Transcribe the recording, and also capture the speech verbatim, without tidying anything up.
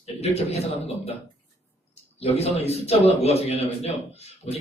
이렇게 해석하는 겁니다. 여기서는 이 숫자보다 뭐가 중요하냐면요. 보니까.